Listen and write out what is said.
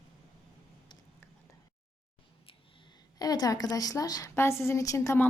Evet arkadaşlar, ben sizin için tamam.